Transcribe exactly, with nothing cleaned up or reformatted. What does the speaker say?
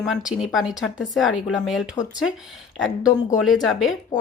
চিনি পানি ছাড়তেছে আর এগুলা মেল্ট হচ্ছে, একদম গলে যাবে।